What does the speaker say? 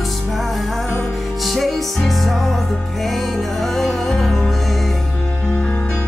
Smile chases all the pain away.